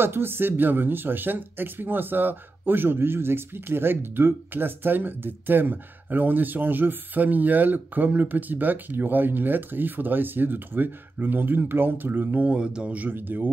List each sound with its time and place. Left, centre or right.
0.0 s speech: right
12.4 s speech: centre
12.9 s speech: right